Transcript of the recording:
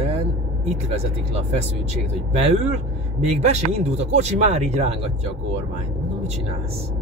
Itt vezetik le a feszültséget, hogy beül, még be se indult a kocsi, már így rángatja a kormányt. Mondom, mit csinálsz?